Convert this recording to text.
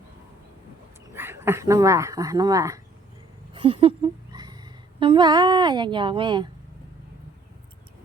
อ่ะน้ำว่าอ่ะน้ำว่า น้ำว่าอยากหยอกแม่